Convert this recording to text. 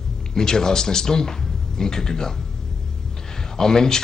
Մինչև հասնես տուն, ինքը կգա։ Ամեն ինչ։